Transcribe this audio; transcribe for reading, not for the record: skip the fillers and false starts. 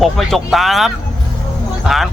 กไม่จกตาครับ อาหาร